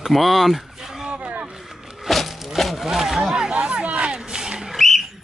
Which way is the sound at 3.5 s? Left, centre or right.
Right.